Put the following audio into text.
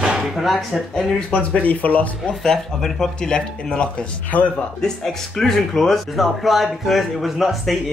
We cannot accept any responsibility for loss or theft of any property left in the lockers. However, this exclusion clause does not apply because it was not stated.